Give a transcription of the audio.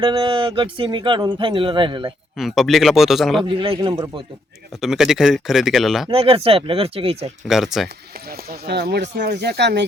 गट सेमी काढून फायनल राहिलेला आहे. पब्लिकला पोहतो चांगला? पब्लिकला एक नंबर पोहतो. तुम्ही कधी खरेदी केलेला? नाही, घरचं आहे, आपल्या घरच्या गाईचं आहे. घरचं आहे. हा, मडसनाळच्या काम्या.